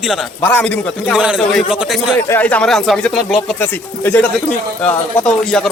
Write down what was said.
দিলা না। ভাড়া আমি দিমু, তুমি তুমি আমার ব্লগ করতে আইছো না? এই যে আমারে আনছো, আমি যে তোমার ব্লগ করতেছি, এই যে এটাতে তুমি কত ইয়া করো।